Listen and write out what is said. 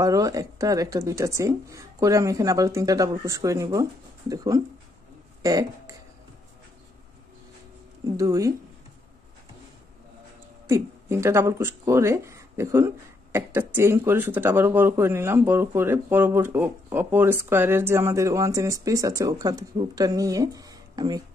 আবারও একটা আর একটা দুইটা চেইন করে আমি এখানে আবারও তিনটা ডাবল ক্রোশ করে নিব। দেখুন 1 2 3, তিনটা ডাবল ক্রোশ করে দেখুন একটা চেইন করে সুতোটা আবারও বড় করে নিলাম। বড় করে পরবর্তী অপর স্কোয়ারের যে আমাদের one chain space আছে ওখান থেকে হুকটা নিয়ে আমি